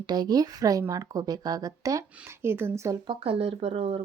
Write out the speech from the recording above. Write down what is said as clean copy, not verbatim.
ನೀಟಾಗಿ ಫ್ರೈ ಮಾಡ್ಕೋಬೇಕಾಗತ್ತೆ. ಇದೊಂದು ಸ್ವಲ್ಪ ಕಲರ್ ಬರೋವರೆಗೂ.